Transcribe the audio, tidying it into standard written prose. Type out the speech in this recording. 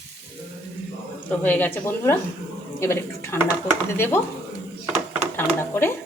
তো হয়ে গেছে বন্ধুরা, এবার একটু ঠান্ডা করতে দেব। ঠান্ডা করে।